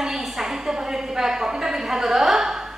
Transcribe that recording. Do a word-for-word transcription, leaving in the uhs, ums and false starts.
ସାହିତ୍ୟ ବହିରେ ଥିବା କବିତା ବିଭାଗର।